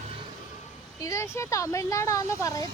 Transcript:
ഇത് പക്ഷേ തമിഴ്നാടാന്ന്.